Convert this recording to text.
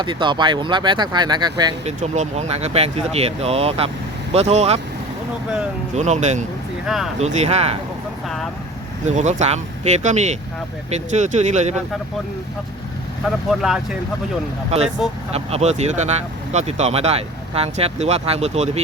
ติดต่อไปผมรับแวะทักทายหนังกลางแปลงเป็นชมรมของหนังกลางแปลงศรีสะเกษอ๋อครับเบอร์โทรครับ 061 061 045 045 1633 1633เพจก็มี ครับ เป็นชื่อนี้เลยใช่ไหม ธนพลครับธนพลราเชนภาพยนตร์ครับเฟซบุ๊ก อำเภอศรีรัตนะก็ติดต่อมาได้ทางแชทหรือว่าทางเบอร์โทรที่พี่